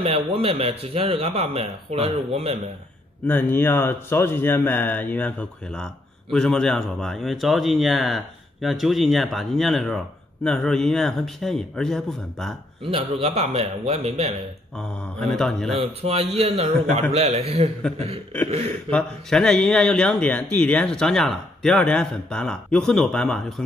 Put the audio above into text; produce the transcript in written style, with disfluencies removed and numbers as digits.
卖，我卖卖，之前是俺爸卖，后来是我卖卖。那你要早几年卖银元可亏了，为什么这样说吧？因为早几年，像九几年、八几年的时候，那时候银元很便宜，而且还不分版。那时候俺爸卖，我还没卖嘞。啊，还没到你嘞。嗯，从俺爷那时候挖出来嘞。好，现在银元有两点，第一点是涨价了，第二点分版了，有很多版吧，有很。